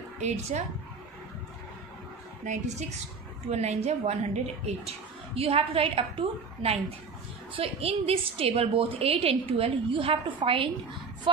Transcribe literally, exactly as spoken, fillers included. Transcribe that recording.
eight ja ninety-six, twelve nine ja one hundred eight. You have to write up to ninth. So in this table, both eight and twelve, you have to find.